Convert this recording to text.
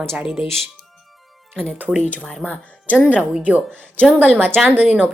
પહોંચાડી દઈશ. અને થોડી જ વારમાં ચંદ્ર ઉગ્યો. જંગલમાં ચાંદનીનો.